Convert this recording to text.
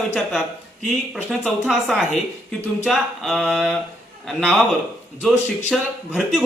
विचारतात की प्रश्न चौथा असा आहे की तुमच्या नावावर जो शिक्षक भरती.